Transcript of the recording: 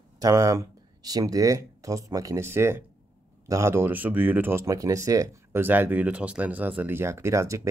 Tamam. Şimdi tost makinesi, daha doğrusu büyülü tost makinesi özel büyülü tostlarınızı hazırlayacak. Birazcık.